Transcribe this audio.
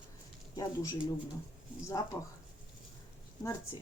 Я дуже люблю запах нарцису.